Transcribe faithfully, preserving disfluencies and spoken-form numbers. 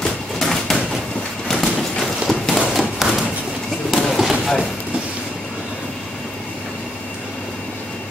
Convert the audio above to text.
はい。